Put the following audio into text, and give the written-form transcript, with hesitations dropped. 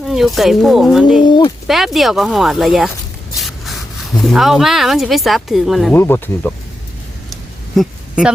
มันอยู่ไก่โป่งนั่นดิ แป๊บเดียวก็หอดละยะ เอามา มันสิไปซับถึงมันน่ะ โอ้ย บ่ถืกดอก